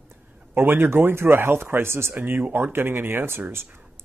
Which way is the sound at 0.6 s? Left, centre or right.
Right.